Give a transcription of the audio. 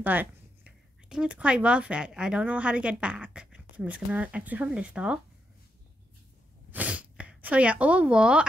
But I think it's quite worth it. I don't know how to get back. So I'm just gonna exit from this though. So yeah, overall,